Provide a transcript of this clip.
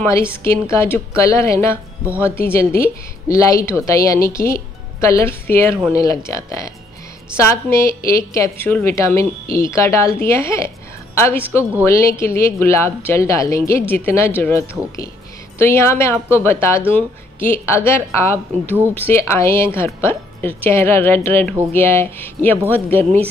हमारी स्किन का जो कलर है ना बहुत ही जल्दी लाइट होता है, यानी कि कलर फेयर होने लग जाता है। साथ में एक capsule vitamin E का डाल दिया है। अब इसको घोलने के लिए गुलाब जल डालेंगे जितना ज़रूरत होगी। तो यहाँ मैं आपको बता दूं कि अगर आप धूप से आए हैं घर पर, चेहरा रेड रेड हो गया है या बहुत गर्मी।